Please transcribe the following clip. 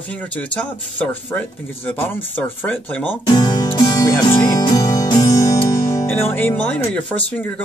Finger to the top, third fret, finger to the bottom, third fret, play them all. We have G. And now A minor, your first finger